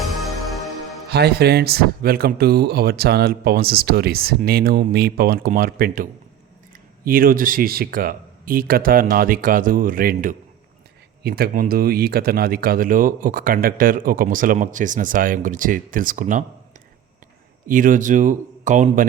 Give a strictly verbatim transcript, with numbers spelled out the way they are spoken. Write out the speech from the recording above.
Hi friends, welcome to our channel Pavan's Stories. నేను మీ పవన్ కుమార్ పెంటు. ఈరోజు శీర్షిక ఈ కథ నాది కాదు రెండు. ఇంతకుముందు ఈ కథ నాది కాదులో ఒక కండక్టర్ ఒక ముసలమ్మకు చేసిన సాయం గురించి తెలుసుకున్నాం. ఈరోజు కౌన్ బనే.